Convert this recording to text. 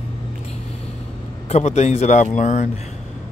A couple of things that I've learned.